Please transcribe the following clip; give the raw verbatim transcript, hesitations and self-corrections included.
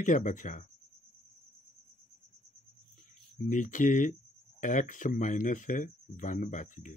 क्या बचा? नीचे x minus one बच गया।